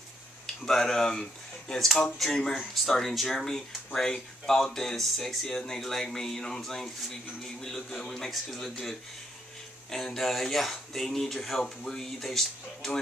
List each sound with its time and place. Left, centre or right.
0.7 s speech: centre